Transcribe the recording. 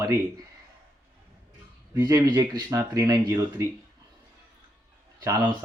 మరి విజయ్ విజయ్ కృష్ణ 3903 ఛానల్.